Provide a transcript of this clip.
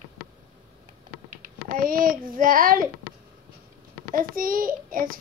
Are you excited? Let's see, it's.